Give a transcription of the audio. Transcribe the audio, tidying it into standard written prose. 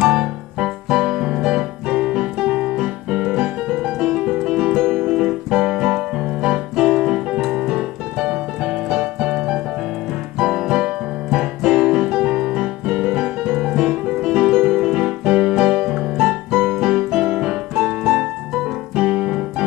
(no speech)